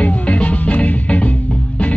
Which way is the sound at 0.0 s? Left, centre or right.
Left.